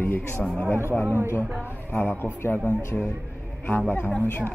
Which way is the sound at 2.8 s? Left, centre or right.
Left.